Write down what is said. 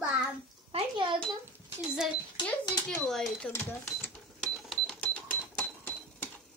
Понятно. Я запиваю тогда.